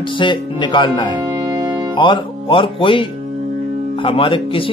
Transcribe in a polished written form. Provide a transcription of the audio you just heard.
से निकालना है और कोई हमारे किसी।